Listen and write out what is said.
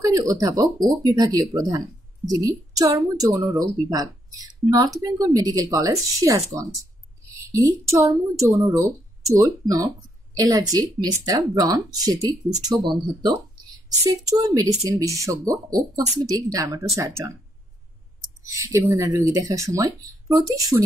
অধ্যাপক ও বিভাগীয় প্রধান, যিনি চর্ম যৌন রোগ বিভাগ, north Bengal medical college, Sirajganj. ইনি চর্ম যৌন রোগ, চুল, নখ, অ্যালার্জি, মেস্তা, ব্রণ, সেতি, কুষ্ঠ, বন্ধ্যাত্ব, সেক্সুয়াল মেডিসিন বিশেষজ্ঞ ও কসমেটিক ডার্মাটোসার্জন। এবং এনার রোগী দেখার সময় প্রতি শনি।